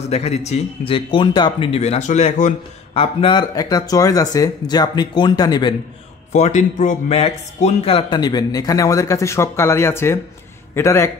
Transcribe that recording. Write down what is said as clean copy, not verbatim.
দেখা দিচ্ছি যে কোনটা আপনি নেবেন। আসলে এখন আপনার একটা চয়েস আছে যে আপনি কোনটা নেবেন, 14 প্রো ম্যাক্স কোন কালারটা নেবেন। এখানে আমাদের কাছে সব কালারই আছে। এটার এক